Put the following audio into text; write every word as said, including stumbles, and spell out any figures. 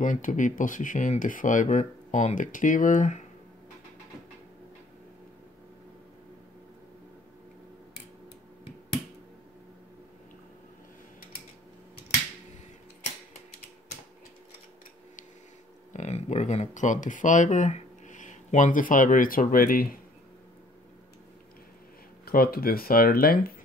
Going to be positioning the fiber on the cleaver. And we're gonna cut the fiber. Once the fiber is already cut to the desired length,